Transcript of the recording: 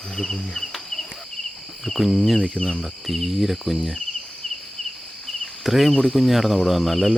ഒരു കുഞ്ഞ് നിൽക്കുന്നുണ്ടോ, തീരെ കുഞ്ഞ്. ഇത്രയും പൊടി കുഞ്ഞായിരുന്നു ഇവിടെ നല്ലല്ലോ.